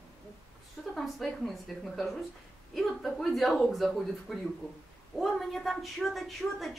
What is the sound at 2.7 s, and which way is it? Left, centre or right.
A woman's voice, centre.